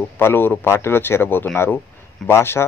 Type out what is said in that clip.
పలువురు పార్టీలో చేరబోతున్నారు. భాష.